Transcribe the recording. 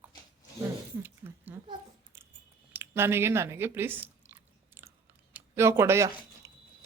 ನನಗೆ ಪ್ಲೀಸ್. ಇವಾಗ ಕೊಡಯ್ಯ.